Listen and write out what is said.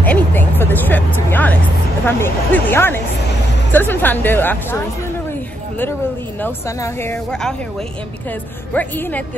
Anything for this trip, to be honest, if I'm being completely honest. So that's what I'm trying to do, actually. There's literally no sun out here. We're out here waiting because we're eating at